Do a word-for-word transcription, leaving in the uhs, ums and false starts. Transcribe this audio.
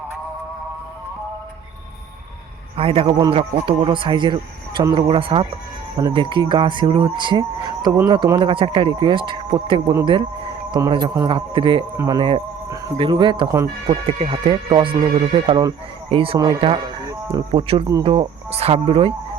আয় দেখো বন্ধুরা, কত বড় সাইজের চন্দ্রবোড়া সাপ, মানে দেখি গা শিউরে হচ্ছে। তো বন্ধুরা, তোমাদের কাছে একটা রিকোয়েস্ট প্রত্যেক বন্ধুদের, তোমরা যখন রাত্রে মানে বেরোবে তখন প্রত্যেকের হাতে টর্চ নিয়ে বেরোবে, কারণ এই সময়টা প্রচণ্ড সাপ বেরোয়।